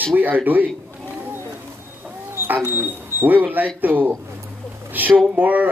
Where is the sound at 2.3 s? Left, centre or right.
Right.